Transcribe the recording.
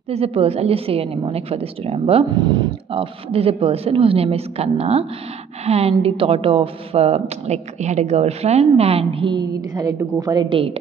There's a person, I'll just say a mnemonic for this to remember. There's a person whose name is Kanna, and he thought of, like he had a girlfriend and he decided to go for a date.